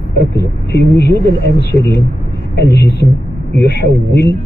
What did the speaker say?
ركزوا، في وجود الأنسولين الجسم يحول.